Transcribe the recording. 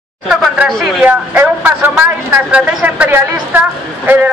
Contra Siria é un paso máis na estrategia imperialista e de.